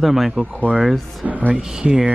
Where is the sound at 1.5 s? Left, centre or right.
Centre.